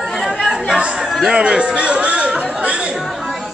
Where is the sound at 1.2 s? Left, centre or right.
Right.